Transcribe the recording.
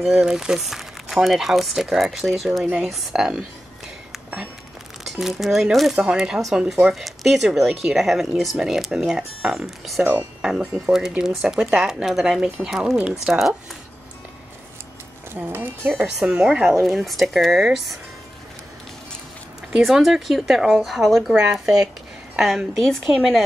Really like this haunted house sticker, actually, is really nice. I didn't even really notice the haunted house one before. These are really cute. I haven't used many of them yet, so I'm looking forward to doing stuff with that now that I'm making Halloween stuff. And here are some more Halloween stickers. These ones are cute. They're all holographic. These came in